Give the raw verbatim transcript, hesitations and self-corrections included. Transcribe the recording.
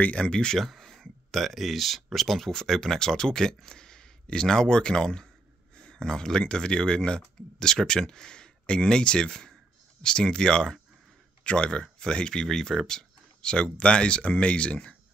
Mbusha, that is responsible for Open X R Toolkit, is now working on, and I'll link the video in the description, a native Steam V R driver for the H P Reverbs. So that is amazing.